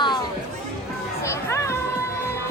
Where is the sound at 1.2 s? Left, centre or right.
Centre.